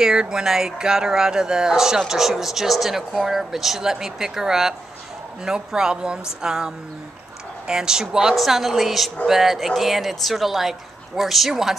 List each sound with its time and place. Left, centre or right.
0.0 s a woman's voice: centre